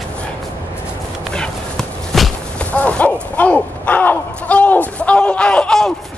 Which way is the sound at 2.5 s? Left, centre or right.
Left.